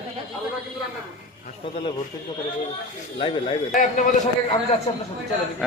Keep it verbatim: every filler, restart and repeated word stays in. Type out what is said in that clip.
আর ওরা কিন্তু রান্না করছে। হাসপাতালে ভর্তির কথা লাইভে লাইভে। আপনি আমাদের সঙ্গে, আমি যাচ্ছি আপনার সাথে, চলেন।